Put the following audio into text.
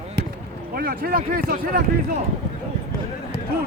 벌려, 최대한 크게 써, 최대한 크게 써. 줘.